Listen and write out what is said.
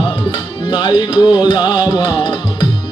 নাই গো আমার।